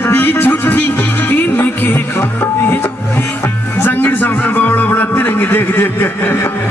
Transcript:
भी झूठी, इनकी खबर भी झूठी। जांगिड़ साहब ने बावला बनाती रहेंगी देख देख के।